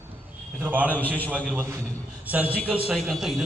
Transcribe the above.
ಇದರ ಬಹಳ ವಿಶೇಷವಾಗಿರುವಂಥದ್ದು surgical strike ಅಂತ.